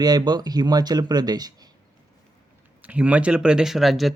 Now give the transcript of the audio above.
पर्याय ब हिमाचल प्रदेश. हिमाचल प्रदेश राज्यात.